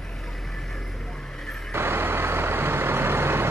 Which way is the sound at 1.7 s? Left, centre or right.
Right.